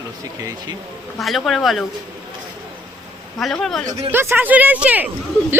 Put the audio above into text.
লস্যি খেয়েছি। ভালো করে বলো, ভালো করে বলো। তোর শাশুড়ি এসছে।